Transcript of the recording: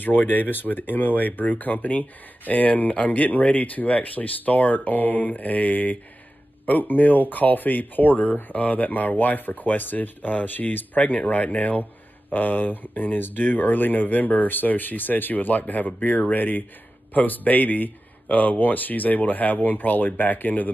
Roy Davis with MOA Brew Company, and I'm getting ready to actually start on a oatmeal coffee porter that my wife requested. She's pregnant right now and is due early November, so she said she would like to have a beer ready post-baby once she's able to have one, probably back into the